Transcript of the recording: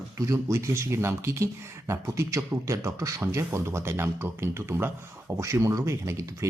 দুজন ঐতিহাসিকের নাম কি কি না প্রতীক চক্রবর্তী আর ডক্টর সঞ্জয় বন্দ্যোপাধ্যায়। নামটা কিন্তু তোমরা অবশ্যই মনে রাখবে, এখানে কিন্তু।